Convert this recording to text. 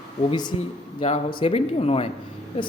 OBC যারা হোক 70ও নয়।